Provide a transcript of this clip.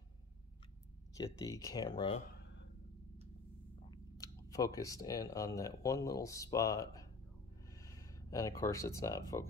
Get the camera focused in on that one little spot, and of course it's not focused.